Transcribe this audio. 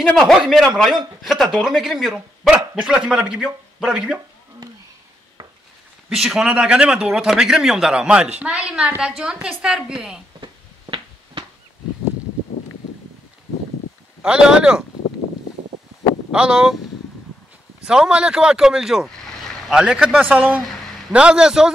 Ина ман ҳозир мерам район, хита дору мегирим, меёрам. Бара, бусулати мара биги биё, бара биги биё. Биши хона дагане ман дорута мегирим, миём дара. Майлиш. Майли, мардакҷон, тезтар биёен. Алло, алло. Алло. Салом алейкум, Комилҷон. Алейкум ба салом. Назне соз.